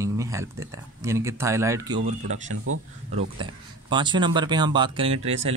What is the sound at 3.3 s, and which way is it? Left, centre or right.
Speech, centre.